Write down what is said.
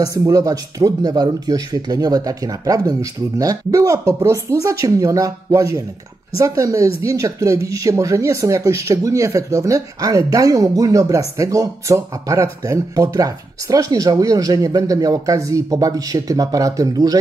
Zasymulować trudne warunki oświetleniowe, takie naprawdę już trudne, była po prostu zaciemniona łazienka. Zatem zdjęcia, które widzicie, może nie są jakoś szczególnie efektowne, ale dają ogólny obraz tego, co aparat ten potrafi. Strasznie żałuję, że nie będę miał okazji pobawić się tym aparatem dłużej.